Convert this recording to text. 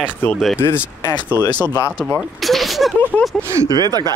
Echt heel dik. Dit is echt heel dik. Is dat water, Mark? Je weet dat ik daar